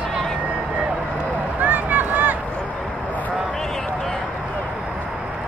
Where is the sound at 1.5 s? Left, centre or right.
Right.